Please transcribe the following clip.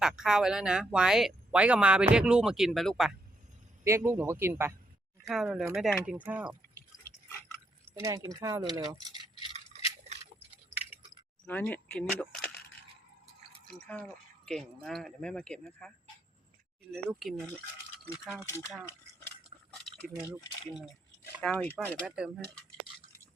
ตักข้าวไว้แล้วนะ ไว้กับมาไปเรียกลูกมากินไปลูกไป เรียกลูกหนูมากินไปกินข้าวเร็วๆแม่แดงกินข้าว แม่แดงกินข้าวเร็วๆน้อยเนี่ยกินนี่ลูก กินข้าวลูกเก่งมากเดี๋ยวแม่มาเก็บนะคะ กินเลยลูกกินเลยลูกกินข้าวกินข้าว กินเลยลูกกินเลยดาวอีกว่าเดี๋ยวแม่เติมให้